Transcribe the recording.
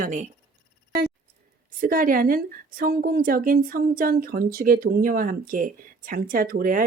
스가랴는 성공적인 성전 건축의 독려와 함께 장차 도래할